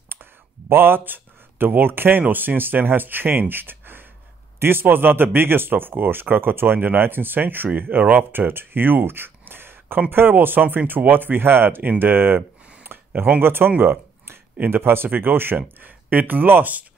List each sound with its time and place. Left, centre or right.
0.1 s speech: right
12.0 s a sound: right
13.4 s speech: right